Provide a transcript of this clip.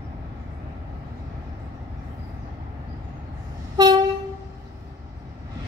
(no speech)